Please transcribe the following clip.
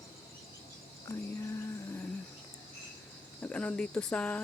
Ayan. Nag-ano dito sa